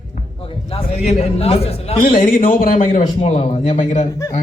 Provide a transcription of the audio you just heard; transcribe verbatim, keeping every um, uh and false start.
എനിക്ക് ഇല്ലില്ല, എനിക്ക് നോ പറയാൻ ഭയങ്കര വിഷമമുള്ള ആളാണ് ഞാൻ ഭയങ്കര.